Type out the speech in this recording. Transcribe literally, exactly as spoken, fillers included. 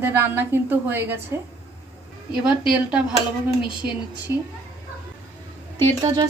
রান্না কিন্তু হয়ে গেছে। এবার তেলটা ভালোভাবে মিশিয়ে নিচ্ছি। তেলটা জাস্ট।